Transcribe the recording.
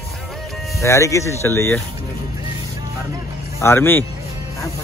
तैयारी किस चीज़ चल रही है? आर्मी।